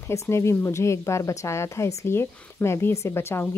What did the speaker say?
इसने भी मुझे एक बार बचाया था, इसलिए मैं भी इसे बचाऊंगी।